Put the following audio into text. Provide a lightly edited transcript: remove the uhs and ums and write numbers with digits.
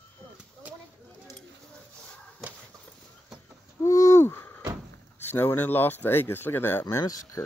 Woo! Snowing in Las Vegas. Look at that, man. It's